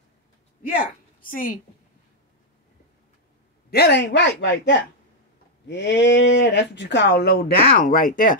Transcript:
Yeah, see, that ain't right right there. Yeah, that's what you call low down right there.